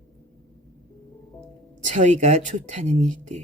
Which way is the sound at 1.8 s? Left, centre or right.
Right.